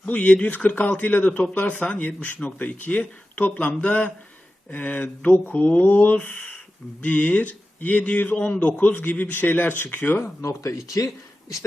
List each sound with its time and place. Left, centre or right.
0.0 s speech: left
10.4 s speech: left